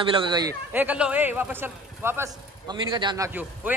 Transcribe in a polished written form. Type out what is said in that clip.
भी लगेगा ये। ए कर लो, ए वापस चल, वापस। मम्मी का ध्यान रखियो। ओए।